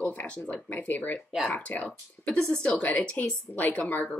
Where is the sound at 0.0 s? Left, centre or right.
Left.